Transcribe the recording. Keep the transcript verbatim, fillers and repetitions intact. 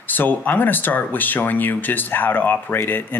So I'm gonna start with showing you just how to operate it. And